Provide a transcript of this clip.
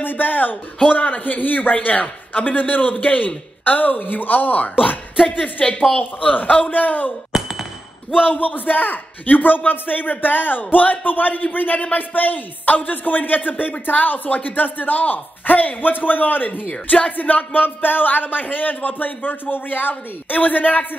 Bell. Hold on, I can't hear you right now. I'm in the middle of a game. Oh, you are. Take this, Jake Paul. Oh, no. Whoa, what was that? You broke Mom's favorite bell. What? But why did you bring that in my space? I was just going to get some paper towels so I could dust it off. Hey, what's going on in here? Jackson knocked Mom's bell out of my hands while playing virtual reality. It was an accident.